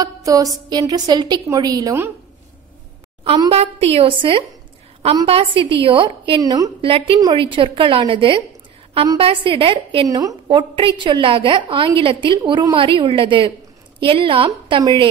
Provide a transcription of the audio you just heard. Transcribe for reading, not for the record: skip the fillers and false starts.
அம்பாக்தோஸ் என்று செல்டிக் மொழியிலும், அம்பாக்தியோசு, அம்பாசிதியோர் என்னும் லட்டின் மொழிச் சொற்களானது அம்பாசிடர் என்னும் ஒற்றைச் சொல்லாக ஆங்கிலத்தில் உருமாறியுள்ளது. எல்லாம் தமிழே.